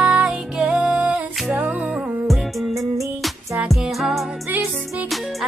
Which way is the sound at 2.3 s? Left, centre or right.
Centre.